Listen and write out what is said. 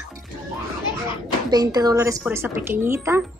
20 dólares por esa pequeñita.